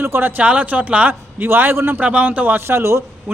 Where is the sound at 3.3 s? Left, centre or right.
Right.